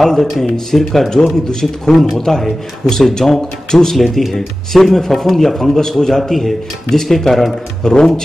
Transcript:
देते हैं। सिर का जो भी दूषित खून होता है उसे जोंक चूस लेती है। सिर में फफूंद या फंगस हो जाती है, जिसके कारण रोम।